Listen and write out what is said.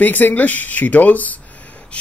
Speaks English, she does.